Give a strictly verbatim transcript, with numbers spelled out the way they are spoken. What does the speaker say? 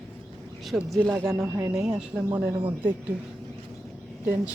সবজি লাগানো হয় নাই, আসলে মনের মধ্যে একটু টেনশন।